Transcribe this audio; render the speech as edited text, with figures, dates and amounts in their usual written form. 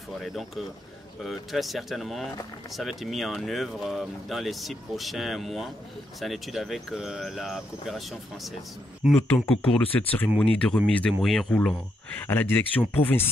Forêts. Donc très certainement, ça va être mis en œuvre dans les 6 prochains mois. C'est une étude avec la coopération française. Notons qu'au cours de cette cérémonie de remise des moyens roulants à la direction provinciale